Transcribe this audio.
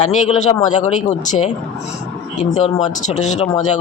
জানি এগুলো সব মজা করেই করছে, কিন্তু ওর মজা, ছোটো ছোটো মজা।